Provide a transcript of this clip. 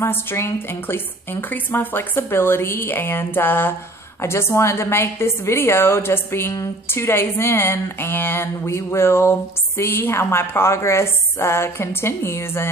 My strength, increase my flexibility, and I just wanted to make this video just being 2 days in, and we will see how my progress continues.